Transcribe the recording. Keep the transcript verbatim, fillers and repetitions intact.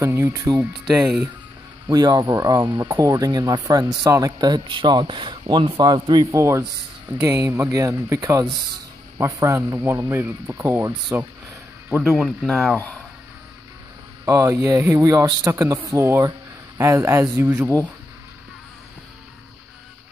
On YouTube today, we are um, recording in my friend Sonic the Hedgehog one five three four's game again because my friend wanted me to record, so we're doing it now. Uh, yeah, here we are stuck in the floor, as, as usual.